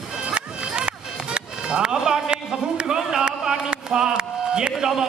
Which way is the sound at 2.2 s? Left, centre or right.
Right.